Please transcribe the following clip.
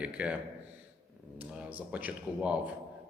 Яке започаткував.